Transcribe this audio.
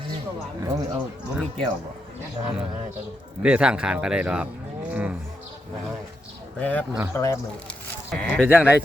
บ่มีเอาบ่มีแก้วบ่ เด้ทางข้างก็ได้ดอก แป๊บหนึ่งแป๊บหนึ่ง เป็นจังได